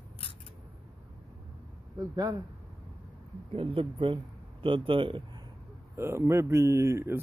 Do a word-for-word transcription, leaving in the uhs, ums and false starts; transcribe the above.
Look better. Can look better. That uh, uh, maybe.